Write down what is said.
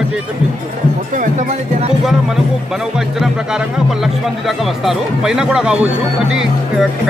చేయటం. మొత్తం ఎంతమంది జనాలు? ఎక్కువగా మన ఒక అంచనా ప్రకారంగా 1 లక్ష మంది దాకా వస్తారు, పైన కూడా కావచ్చు. కానీ.